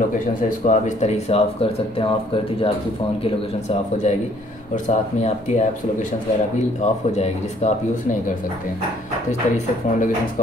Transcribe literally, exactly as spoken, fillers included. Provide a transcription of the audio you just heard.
Location से इसको आप इस तरीके से ऑफ़ कर सकते हैं। ऑफ़ करते जो आपकी फ़ोन की लोकेशन से ऑफ़ हो जाएगी और साथ में आपकी ऐप्स लोकेशन वगैरह भी ऑफ़ हो जाएगी जिसका आप यूज़ नहीं कर सकते हैं। तो इस तरीके से फ़ोन लोकेशन का।